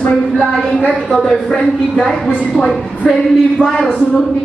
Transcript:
May flying kite, ikaw daw friendly guy, which ito ay friendly fire. Sunod ni.